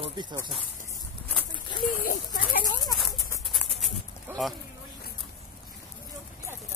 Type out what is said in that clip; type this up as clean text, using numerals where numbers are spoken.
Pihta jooksen. Ah.